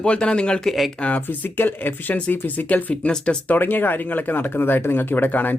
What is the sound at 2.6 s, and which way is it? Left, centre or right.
Speech, left.